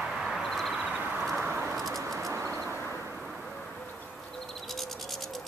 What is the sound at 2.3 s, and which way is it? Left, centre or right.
Vehicle, right.